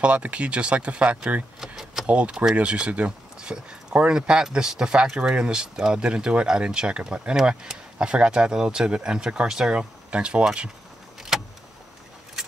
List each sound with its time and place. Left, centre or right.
0.0 s speech: centre
11.3 s vehicle: centre